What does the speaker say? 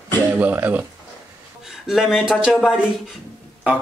Yeah, I will. I will. Let me touch your body.